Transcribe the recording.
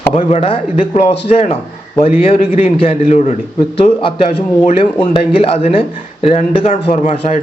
അപ്പോൾ ഇവിടെ ഇത് ക്ലോസ് ചെയ്യണം വലിയൊരു ഗ്രീൻ ക്യാൻഡിലോടുകൂടി. വിത്ത് അത്യാവശ്യം വോളിയം ഉണ്ടെങ്കിൽ അതിന് രണ്ട് കൺഫർമേഷൻ.